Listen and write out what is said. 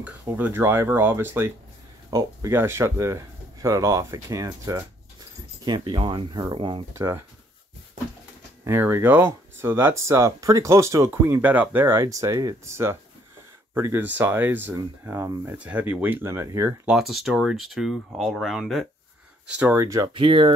Over the driver, obviously. Oh, we gotta shut it off. It can't be on or it won't. Here we go. So that's pretty close to a queen bed up there, I'd say. It's pretty good size, and it's a heavy weight limit here. Lots of storage too, all around it. Storage up here.